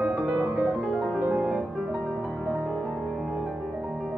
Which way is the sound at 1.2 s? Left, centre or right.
Centre.